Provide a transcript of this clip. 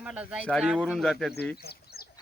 चारीवरून जाते ती.